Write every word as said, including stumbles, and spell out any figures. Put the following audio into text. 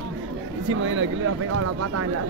Se imagina que le hubiera pegado la pata en la...